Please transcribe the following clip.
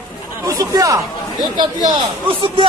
Tusuk dia. Ikat dia. Tusuk dia.